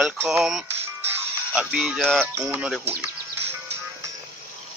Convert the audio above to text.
Welcome a Villa 1 de Julio.